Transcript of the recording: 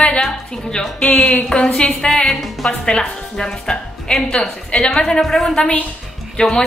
Ella, 5 yo, y consiste en pastelazos de amistad. Entonces, ella me hace una pregunta a mí, yo muestro.